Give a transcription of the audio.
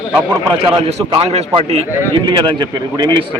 తప్పుడు ప్రచారాలు చేస్తూ కాంగ్రెస్ పార్టీ ఇండ్లు ఇయ్యదని చెప్పారు. ఇప్పుడు ఇండ్లు ఇస్తున్నారు.